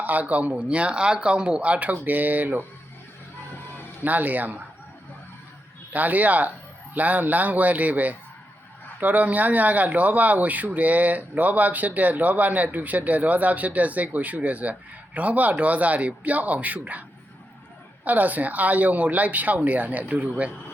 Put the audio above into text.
အားကောင်းဖို့ဉာဏ်အားကောင်းဖို့အားထုတ်တယ်လို့နားလည်ရမှာ။ဒါလေးကလမ်းလမ်းခွဲလေးပဲ။တော်တော်များများကလောဘကိုရှုတယ်လောဘဖြစ်တဲ့လောဘနဲ့အတူဖြစ်တဲ့ဒေါသဖြစ်တဲ့စိတ်ကိုရှုတယ်ဆိုတာလောဘဒေါသတွေပျောက်အောင်ရှုတာ။အဲ့ဒါဆိုရင်အာရုံကိုလိုက်ဖျောက်နေတာနဲ့အတူတူပဲ။